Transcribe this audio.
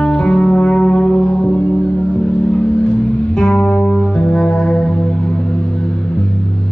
(no speech)